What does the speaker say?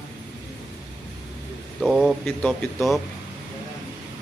Top, top, top.